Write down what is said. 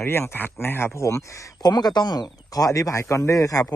เลี้ยงสัตว์นะครับผมก็ต้องขออธิบายก่อนเด้อครับ